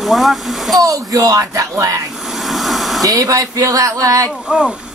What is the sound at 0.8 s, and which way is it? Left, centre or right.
Speech, right.